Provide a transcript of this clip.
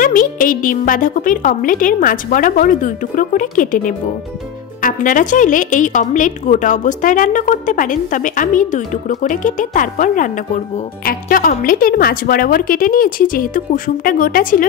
আমি এই ডিম বাঁধাকপির অমলেটের মাঝ বরাবর দুই টুকরো করে কেটে নেব। আপনারা চাইলে এই অমলেট গোটা অবস্থায় রান্না করতে পারেন, তবে আমি দুই টুকরো করে কেটে তারপর রান্না করব। একটা অমলেটের মাঝ বরাবর কেটে নিয়েছি, যেহেতু কুসুমটা গোটা ছিল।